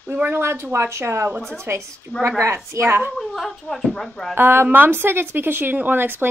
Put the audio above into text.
We weren't allowed to watch, what's its face? Rugrats, yeah. Why weren't we allowed to watch Rugrats? Mom said it's because she didn't want to explain